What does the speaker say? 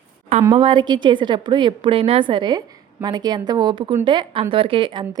అమ్మవారికి చేసేటప్పుడు ఎప్పుడైనా సరే మనకి ఎంత ఓపిక ఉంటే అంతవరకే అంతే.